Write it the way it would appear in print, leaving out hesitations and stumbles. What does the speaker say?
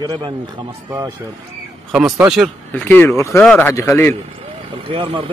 تقريبا 15. 15 الكيلو. الخيار يا حاج خليل؟ الخيار ما.